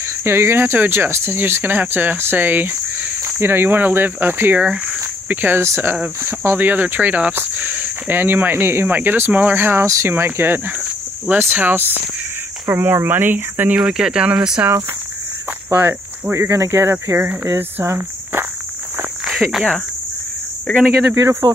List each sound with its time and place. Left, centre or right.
0.0 s speech: right
4.6 s speech: centre
5.6 s speech: right
13.7 s speech: centre
15.7 s cricket: right
16.3 s speech: right
19.2 s cricket: centre
21.1 s speech: right